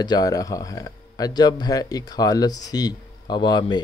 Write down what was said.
जा रहा है। अजब है एक हालत सी हवा में।